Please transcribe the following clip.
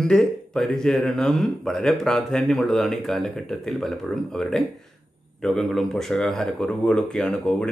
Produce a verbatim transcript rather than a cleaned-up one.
പരിചരണം വളരെ പ്രാധാന്യമുള്ളതാണ് ഈ കാലഘട്ടത്തിൽ. പലപ്പോഴും അവരുടെ രോഗങ്ങളും പോഷകാഹാരക്കുറവുകളൊക്കെയാണ് കോവിഡ്.